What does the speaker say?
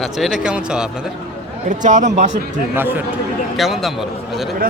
আচ্ছা, এটা কেমন চাওয়া আপনাদের? এটা চা দাম 62। 62। কেমন দাম বলো বাজারে? এটা।